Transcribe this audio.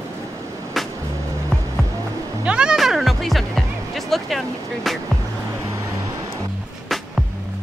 No, no, no, no, no, no, please don't do that. Just look down through here, please.